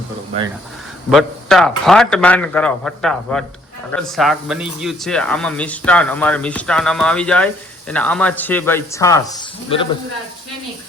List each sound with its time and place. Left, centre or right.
1.1 s speech: centre